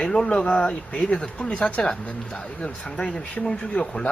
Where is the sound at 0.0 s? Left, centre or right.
Left.